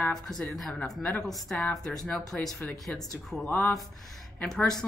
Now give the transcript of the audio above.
Because they didn't have enough medical staff. There's no place for the kids to cool off. And personally,